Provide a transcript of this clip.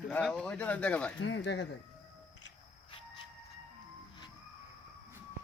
হ্যাঁ, ওইটা দেখা যায়। দেখা যায়।